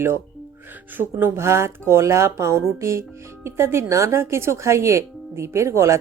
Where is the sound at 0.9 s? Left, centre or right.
Right.